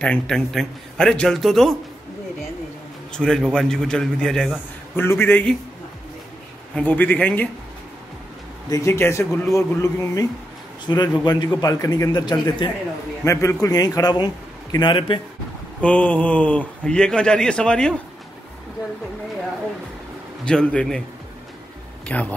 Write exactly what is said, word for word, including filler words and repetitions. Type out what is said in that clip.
टंग टंग टंग। अरे जल तो दो, दे रहे हैं, दे रहे हैं। सूरज भगवान जी को जल भी दिया जाएगा। गुल्लू भी देगी, हम वो भी दिखाएंगे। देखिए कैसे गुल्लू और गुल्लू की मम्मी सूरज भगवान जी को बालकनी के अंदर जल देते हैं। मैं बिल्कुल यहीं खड़ा हुआ हूँ किनारे पे। ओहो, ये कहाँ जा रही है सवारी अब? जल देने यार, जल देने। क्या बात।